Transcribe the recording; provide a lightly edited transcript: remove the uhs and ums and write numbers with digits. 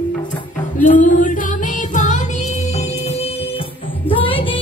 लोटा में पानी।